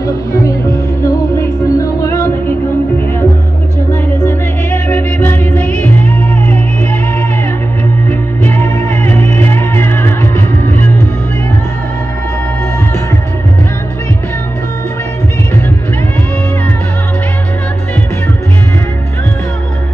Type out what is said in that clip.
Looking pretty, no place in the world that can compare. Put your lighters in the air, everybody say yeah, yeah, yeah, yeah. New York, concrete jungle where dreams are made of. There's nothing you can't do.